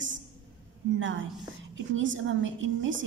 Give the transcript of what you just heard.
9। It means अब हमें इनमें से।